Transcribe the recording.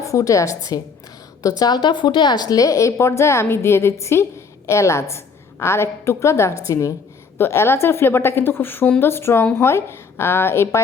ফুটে আসছে। তো চালটা ফুটে আসলে এই পর্যায়ে আমি দিয়ে দিচ্ছি এলাচ আর এক টুকরা দারচিনি। তো এলাচের ফ্লেভারটা কিন্তু খুব সুন্দর স্ট্রং হয় এই।